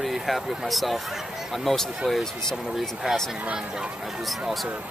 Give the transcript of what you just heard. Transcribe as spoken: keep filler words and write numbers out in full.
Pretty happy with myself on most of the plays with some of the reads and passing and running, but I just also